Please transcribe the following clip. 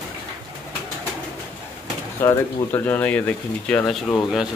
सारे कबूतर जो है ना ये देखें नीचे आना शुरू हो गए हैं।